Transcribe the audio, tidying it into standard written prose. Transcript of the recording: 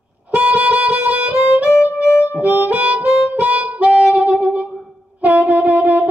(no speech)